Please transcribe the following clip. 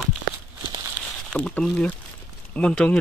Teman-teman lihat moncongnya.